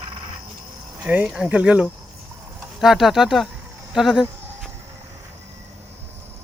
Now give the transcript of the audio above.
এই আঙ্কেল গেল, tata tata tata দে।